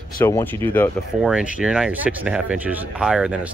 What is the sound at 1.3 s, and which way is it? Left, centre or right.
Speech, centre.